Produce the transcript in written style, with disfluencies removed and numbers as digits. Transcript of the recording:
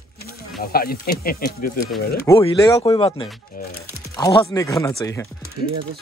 आवाज नहीं। वो हिलेगा कोई बात नहीं, आवाज नहीं करना चाहिए।